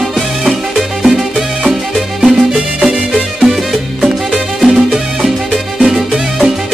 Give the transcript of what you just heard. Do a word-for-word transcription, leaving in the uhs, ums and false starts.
(no speech)